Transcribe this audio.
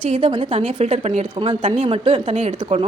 இதை வந்து தனியாக ஃபில்டர் பண்ணி எடுத்துக்கோங்க. அந்த தண்ணியை மட்டும் தனியாக எடுத்துக்கணும்.